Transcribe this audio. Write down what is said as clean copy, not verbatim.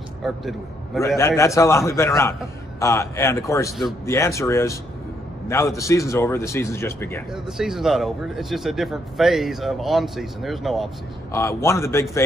Or did we? Maybe that's how long we've been around. And, of course, the answer is, now that the season's over, the season's just beginning. The season's not over. It's just a different phase of on season. There's no off season. One of the big